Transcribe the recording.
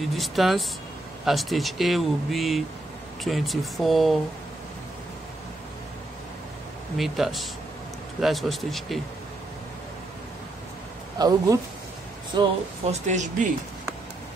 The distance at stage A will be 24 meters. So that's for stage A. Are we good? So for stage B,